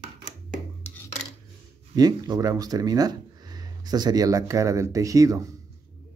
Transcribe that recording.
Bien, logramos terminar. Esta sería la cara del tejido.